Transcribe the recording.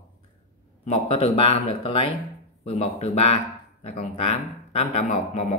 1 ta trừ 3 không được, ta lấy 11 trừ 3 là còn 8, 8 trả 1, 1 1.